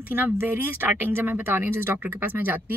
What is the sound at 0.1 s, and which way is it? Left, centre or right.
A woman's voice, right.